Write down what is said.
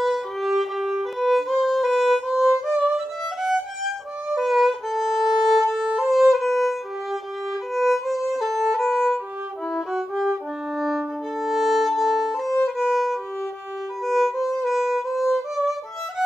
(no speech)